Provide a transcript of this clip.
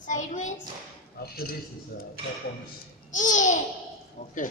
Sideways. After this is 4 points. Yeah. Okay.